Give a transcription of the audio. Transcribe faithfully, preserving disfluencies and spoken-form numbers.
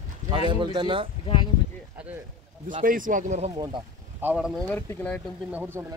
അതേപോലെ തന്നെ ഇത് സ്പേസ് വാക്കുന്ന സംഭവം ഉണ്ടാ. അവിടെ നിന്ന് വെർട്ടിക്കലായിട്ടും പിന്നെ ഹൊറിസോണ്ടലായിട്ടും.